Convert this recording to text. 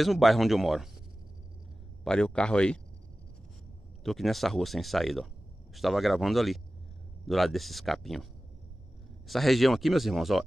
Mesmo bairro onde eu moro. Parei o carro aí. Tô aqui nessa rua sem saída, ó. Estava gravando ali, do lado desses capinhos. Essa região aqui, meus irmãos, ó,